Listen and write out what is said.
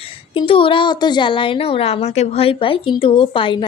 কিন্তু ওরা অত জ্বালায় না, ওরা আমাকে ভয় পায়, কিন্তু ও পায় না।